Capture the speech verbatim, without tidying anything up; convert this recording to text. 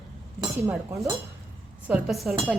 ಬಿಸಿ ಮಾಡಿಕೊಂಡು ಸ್ವಲ್ಪ ಸ್ವಲ್ಪ.